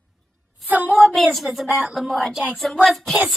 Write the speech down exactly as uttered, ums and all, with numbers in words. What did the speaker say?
Some more business about Lamar Jackson. What's pissing